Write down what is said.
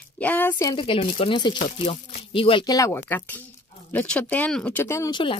Ya siento que el unicornio se choteó, igual que el aguacate. Lo chotean mucho las.